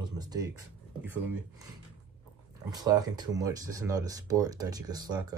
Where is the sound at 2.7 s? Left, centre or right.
Centre.